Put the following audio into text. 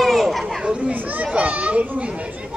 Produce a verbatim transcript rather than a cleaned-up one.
Po druhý, po druhý.